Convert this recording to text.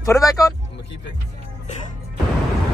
Put it back on. I'm gonna keep it.